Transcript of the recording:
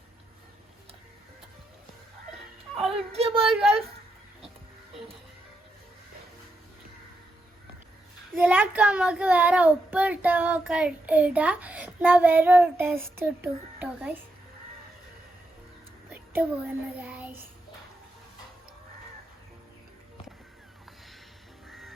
അടിപൊളി guys. ഇതിലൊക്കെ നമുക്ക് വേറെ ഉപ്പിട്ടോ ഒക്കെ ഇടാം. എന്നാ വേറെ ഒരു ടേസ്റ്റ് കിട്ടും കേട്ടോ ഗൈസ്. വിട്ടുപോകുന്നു ഗൈസ്.